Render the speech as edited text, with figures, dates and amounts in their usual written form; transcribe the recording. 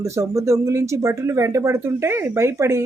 సొమ్ము దొంగిలించి భటులు వెంటబడుతుంటే భయపడి.